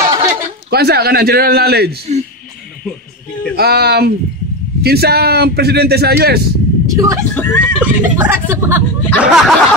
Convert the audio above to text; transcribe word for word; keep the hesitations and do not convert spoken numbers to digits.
Kuan sa kanang general knowledge. Um, kinsa ang presidente sa U S? Barack Obama.